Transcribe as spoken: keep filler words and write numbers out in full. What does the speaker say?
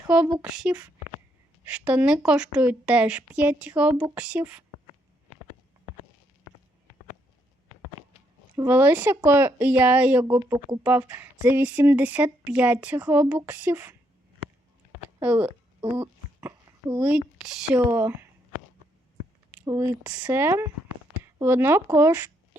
робуксів. Штани коштують теж п'ять робуксів. Волосся ко- я його покупав за вісімдесят п'ять робуксів. Л- л- Лицьо. Лице. Воно коштує.